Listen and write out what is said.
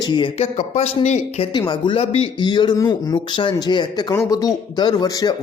છીએ કે કપાસની ખેતીમાં ગુલાબી ઈયળનું નુકસાન છે તે ઘણું બધું દર વર્ષે.